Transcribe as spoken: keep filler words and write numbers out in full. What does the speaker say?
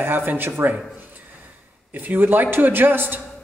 Half inch of rain. If you would like to adjust